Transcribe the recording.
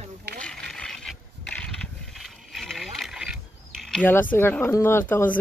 Ya la estoy grabando, estamos.